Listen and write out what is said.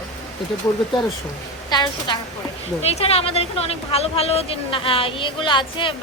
এটা পড়বে 1300। 1300 টাকা করে। তো এছাড়া আমাদের এখানে অনেক ভালো ভালো যে ইয়েগুলো আছে।